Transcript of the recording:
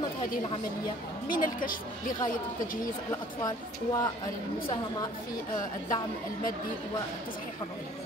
هذه العملية من الكشف لغاية تجهيز الأطفال والمساهمة في الدعم المادي وتصحيح الرؤية.